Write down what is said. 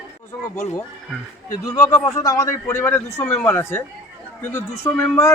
প্রসঙ্গ বলবো যে দুর্ভাগ্যবশত আমাদের পরিবারে 200 মেম্বার আছে, কিন্তু 200 মেম্বার।